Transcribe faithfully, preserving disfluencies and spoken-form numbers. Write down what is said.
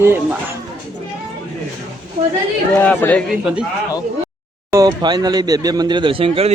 એ માં. આપણે તો ફાઇનલી બે બે મંદિરે દર્શન કરી.